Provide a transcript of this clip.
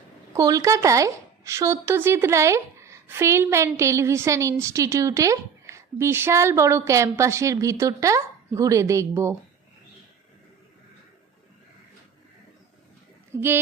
কলকাতায় সত্যজিৎ রায়ের film and television ইনস্টিটিউটের বিশাল বড় ক্যাম্পাসের ভিতরটা ঘুরে দেখব।